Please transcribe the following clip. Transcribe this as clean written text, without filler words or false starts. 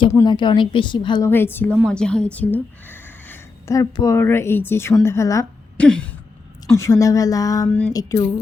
ভুনাটা অনেক বেশি ভালো হয়েছিল, মজা হয়েছিল। তারপর এই যে সন্ধ্যাবেলা একটু।